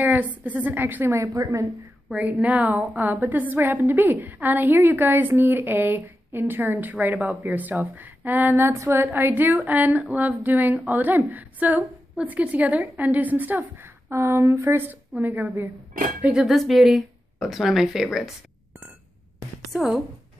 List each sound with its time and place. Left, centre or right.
0.0 s a woman's voice: right
1.1 s a woman's voice: right
2.4 s a woman's voice: right
14.1 s speech: right
14.8 s a woman's voice: right
16.3 s speech: centre
19.7 s speech: centre